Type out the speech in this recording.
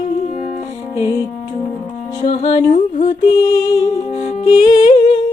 একটু সহানুভূতি কি।